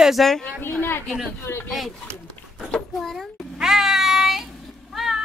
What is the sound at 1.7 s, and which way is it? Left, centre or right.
Speech, centre.